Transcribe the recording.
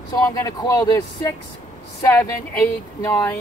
So I'm going to call this 6, 7, 8, 9.